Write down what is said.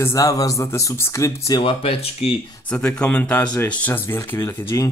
Za was, za te subskrypcje, łapeczki, za te komentarze. Jeszcze raz wielkie, wielkie dzięki.